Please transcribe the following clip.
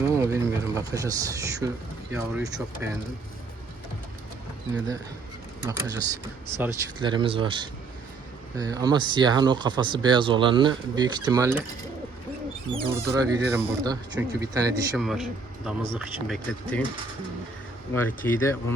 Ama bilmiyorum, bakacağız. Şu yavruyu çok beğendim. Yine de bakacağız. Sarı çiftlerimiz var. Ama siyahın o kafası beyaz olanını büyük ihtimalle durdurabilirim burada. Çünkü bir tane dişim var. Damızlık için beklettiğim. O erkeği de onu.